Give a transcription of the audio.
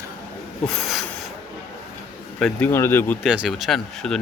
উফ, প্রায় 2 ঘন্টা ধরে ঘুরতে আছি বুঝছেন, শুধু।